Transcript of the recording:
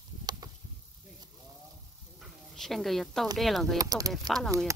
Xem người tàu đây là người tàu phải phá là người.